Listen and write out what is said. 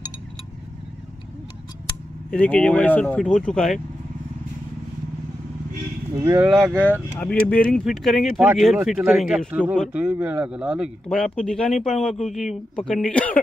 ये देखिए, ये वाइसर फिट हो चुका है। वेळ लागेल। अब ये बेरिंग फिट करेंगे, फिर गियर फिट करेंगे उसके ऊपर। वेळ लागेल, आलो की। तो भाई आपको दिखा नहीं पाऊंगा क्योंकि पकड़ने।